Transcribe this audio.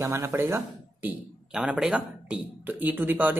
क्या मानना पड़ेगा, टी। क्या मानना पड़ेगा, टी। तो e to the power.